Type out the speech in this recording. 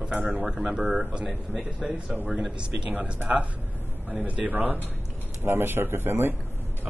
Co-founder and worker member, wasn't able to make it today, so we're going to be speaking on his behalf. My name is Dave Ron. And I'm Ashoka Finley.